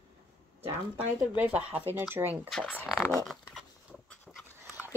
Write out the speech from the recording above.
Down by the river having a drink. Let's have a look.